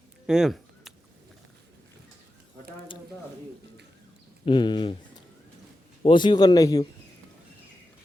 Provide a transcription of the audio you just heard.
એમ. ઓછું કરી નાખ્યું.